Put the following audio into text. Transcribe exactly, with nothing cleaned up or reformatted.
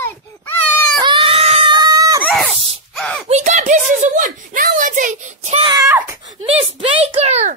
Ah! We got pieces of wood. Now let's attack Miss Baker.